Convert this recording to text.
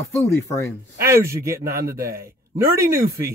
Foodie friends. How's you getting on today? Nerdy Newfie.